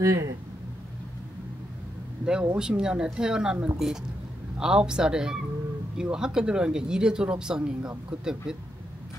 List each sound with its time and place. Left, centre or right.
0.0 s speech: right
2.5 s speech: centre